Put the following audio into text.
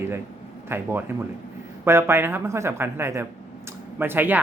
เลยถ่ายบอร์ดให้หมดเลยใบต่อไปนะครับ ไม่ค่อยสำคัญเท่าไหร่แต่ มันใช้ยาก